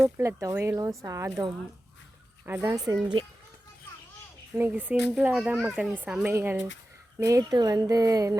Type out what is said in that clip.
கருவேப்பிலை துவையலும் சாதம் அதான் செஞ்சேன். இன்றைக்கி சிம்பிளாக தான் மக்களே சமையல். நேற்று வந்து.